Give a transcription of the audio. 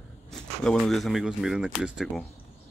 Hola, buenos días amigos, miren, aquí les tengo.